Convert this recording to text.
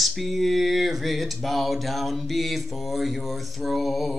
Spirit, bow down before your throne.